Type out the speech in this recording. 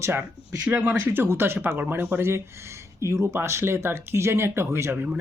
4, বেশিরভাগ মানুষ হচ্ছে হুতাশে পাগল, মনে করে যে ইউরোপ আসলে তার কী জানি একটা হয়ে যাবে, মানে।